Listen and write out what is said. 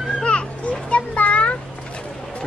Mẹ đi trong bò.